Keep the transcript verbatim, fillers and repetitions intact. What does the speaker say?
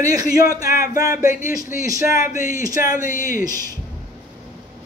צריך להיות אהבה בין איש לאישה ואישה לאיש.